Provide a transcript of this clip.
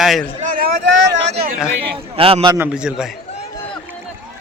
હા, મારું નામ બીજલભાઈ.